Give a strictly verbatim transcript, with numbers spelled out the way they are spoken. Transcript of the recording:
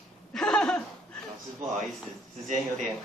老师不好意思，时间有点。